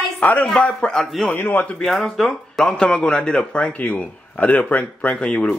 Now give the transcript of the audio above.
I didn't buy. You know what? To be honest though, long time ago when I did a prank on you, I did a prank on you.